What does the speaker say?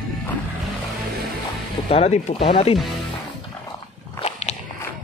Puntahan natin, puntahan natin.